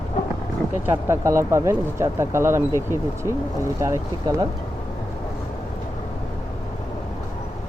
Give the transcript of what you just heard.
ওকে, চারটা কালার পাবেন। এই চারটা কালার আমি দেখিয়ে দিচ্ছি। এটা আরেকটি কালার।